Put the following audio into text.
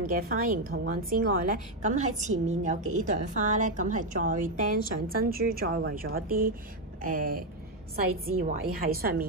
嘅花形圖案之外咧，咁喺前面有幾朵花咧，咁係再釘上珍珠，再圍咗一啲細緻位喺上面。